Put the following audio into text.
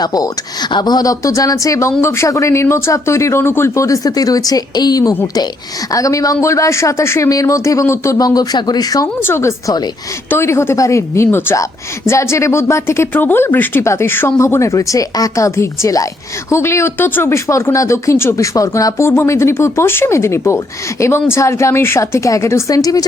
দাপট। আবহাওয়া দপ্তর জানাচ্ছে, বঙ্গোপসাগরে নিম্নচাপ তৈরির অনুকূল পরিস্থিতি রয়েছে এই মুহূর্তে। আগামী মঙ্গলবার 27শে মের মধ্যে এবং উত্তর বঙ্গোপসাগরের সংযোগস্থলে তৈরি হতে পারে নিম্নচাপ, যার জেরে বুধবার থেকে প্রবল বৃষ্টিপাতের সম্ভাবনা রয়েছে একাধিক জেলায়। হুগলি, উত্তর 24 পরগনা, দক্ষিণ 24 পরগনা, পূর্ব মেদিনীপুর, পশ্চিম মেদিনীপুর এবং ঝাড়গ্রামের 7 থেকে 11 সেন্টিমিটার।